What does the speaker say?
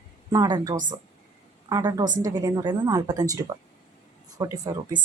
നാടൻ റോസ്. നാടൻ റോസിന്റെ വിലയെന്ന് പറയുന്നത് 45 രൂപ, 45 റുപ്പീസ്.